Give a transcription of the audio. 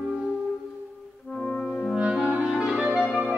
(no speech)